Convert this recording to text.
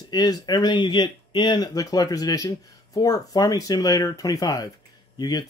Is everything you get in the Collector's Edition for Farming Simulator 25. You get